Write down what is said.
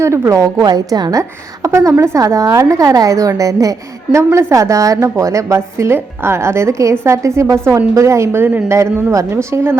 ഒരു വ്ളോഗുമായിട്ടാണ്. അപ്പോൾ നമ്മൾ സാധാരണക്കാരായതുകൊണ്ട് തന്നെ നമ്മൾ സാധാരണ പോലെ ബസ്സിൽ, അതായത് KSRTC bus 9:50 ഉണ്ടായിരുന്നു എന്ന് പറഞ്ഞു. പക്ഷേ